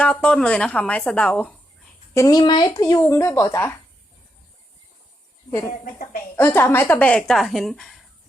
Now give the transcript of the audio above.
9 ต้นเลยนะคะ ไม้สะเดา เห็นมีไม้พยุงด้วยบอกจ๊ะ เห็น ไม่ตะแบก เออจ้ะไม้ตะแบกจ้ะเห็น